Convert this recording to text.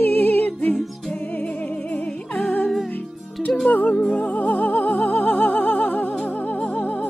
This day and tomorrow.